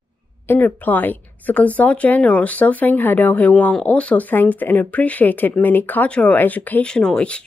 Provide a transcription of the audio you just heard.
In reply, the Consul General Sopheng Hadao Wong also thanked and appreciated many cultural educational exchanges.